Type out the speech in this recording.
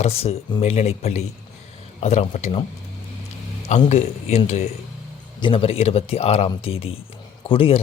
அரசு மேல்நிலைப்பள்ளி அதிராம்பட்டினம். அங்கு இன்று ஜனவரி 26ஆம் தேதி குடியரசு.